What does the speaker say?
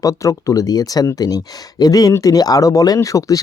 পত্রক তুলে দিয়েছেন তিনি। এদিন তিনি আরও বলেন, শক্তিশালী।